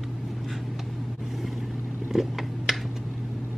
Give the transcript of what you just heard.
(no speech)